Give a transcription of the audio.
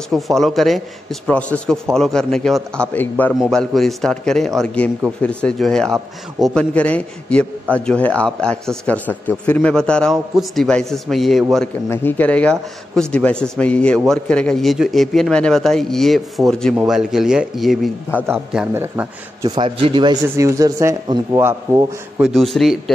को फॉलो करें। इस प्रोसेस को फॉलो करने के बाद आप एक बार मोबाइल को रिस्टार्ट करें और गेम को फिर से जो है आप ओपन करें, ये जो है आप एक्सेस कर सकते हो। फिर मैं बता रहा हूँ कुछ डिवाइसेस में ये वर्क नहीं करेगा, कुछ डिवाइसेस में ये वर्क करेगा। ये जो APN मैंने बताई ये 4G mobile के लिए, ये भी बात आप ध्यान में रखना। जो 5G devices users हैं उनको आपको कोई दूसरी